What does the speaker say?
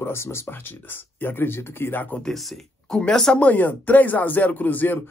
Próximas partidas. E acredito que irá acontecer. Começa amanhã, 3-0 Cruzeiro.